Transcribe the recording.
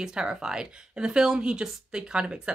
Is terrified. In the film, they kind of accept.